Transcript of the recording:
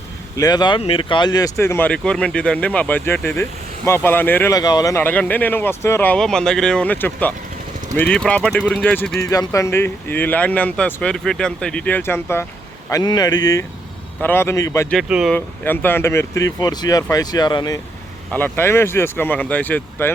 లేదా మీరు కాల్ చేస్తే ఇది మా రిక్వైర్మెంట్ ఇదండి, మా బడ్జెట్ ఇది, మా పలానా ఏరియాలో కావాలని అడగండి. నేను వస్తే రావో మన దగ్గర ఏమున్నా చెప్తా. మీరు ఈ ప్రాపర్టీ గురించి చేసి ఇది ఎంత అండి, ఈ ల్యాండ్ ఎంత, స్క్వేర్ ఫీట్ ఎంత, డీటెయిల్స్ ఎంత అన్నీ అడిగి తర్వాత మీకు బడ్జెట్ ఎంత అంటే మీరు 3-4 CR 5 CR అని అలా టైం వేస్ట్ చేసుకోమాకండి దయచేసి. టైం.